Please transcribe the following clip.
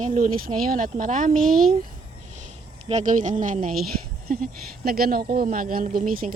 Lunes ngayon at maraming gagawin ang nanay. Nagano ko, umagang gumising.